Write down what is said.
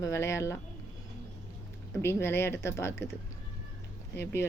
விளையாடலாம் அப்படின்னு விளையாடுறத பார்க்குது. எப்படி.